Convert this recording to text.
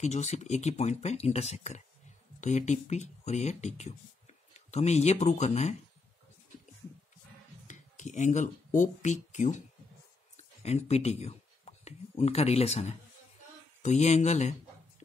कि जो सिर्फ एक ही पॉइंट पे इंटरसेक्ट करे। तो ये TP और ये TQ। तो हमें ये प्रूव करना है कि angle OPQ and PTQ, ठीक है, उनका रिलेशन है। तो ये एंगल है।